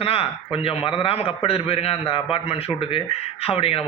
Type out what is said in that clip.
கொஞ்சம் மறந்துடாமல் கப் எடுத்துகிட்டு போயிருங்க அந்த அப்பார்ட்மெண்ட் ஷூட்டுக்கு அப்படிங்கிற.